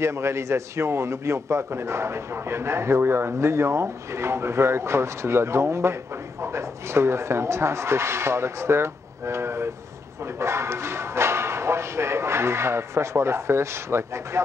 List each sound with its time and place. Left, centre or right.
0.0 s a man's voice: right